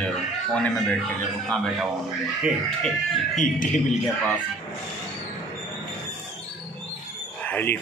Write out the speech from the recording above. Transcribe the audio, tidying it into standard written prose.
कोने में बैठ के देखो कहाँ बैठा हुआ हूँ मैंने, टेबल के पास।